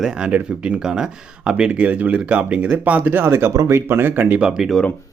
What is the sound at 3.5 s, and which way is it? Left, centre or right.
Speech, right.